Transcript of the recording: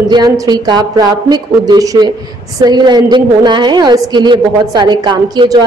चंद्रयान 3 का प्राथमिक उद्देश्य सही लैंडिंग होना है और इसके लिए बहुत सारे काम किए जा।